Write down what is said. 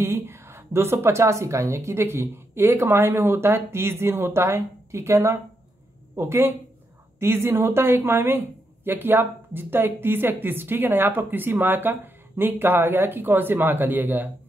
250 इकाइयाँ। कि देखिए एक माह में होता है 30 दिन होता है, ठीक है ना, ओके, 30 दिन होता है एक माह में, या कि आप जितना 31 31, ठीक है ना। यहाँ पर किसी माह का नहीं कहा गया कि कौन से माह का लिया गया।